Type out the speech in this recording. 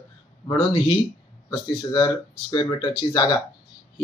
म्हणून ही 35,000 स्क्वेअर मीटरची जागा.